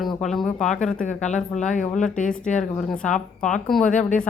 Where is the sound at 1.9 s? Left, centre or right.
Centre.